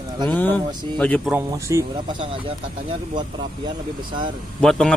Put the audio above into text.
Lagi promosi. Lagi promosi. Udah pasang aja, katanya tuh buat perapian lebih besar. Buat.